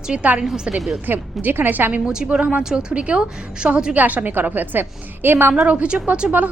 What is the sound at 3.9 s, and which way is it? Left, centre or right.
A woman's voice, right.